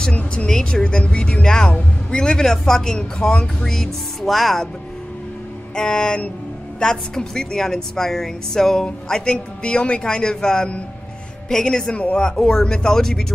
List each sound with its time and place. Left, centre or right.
0.2 s speech: left
0.5 s a woman's voice: centre
5.8 s a woman's voice: centre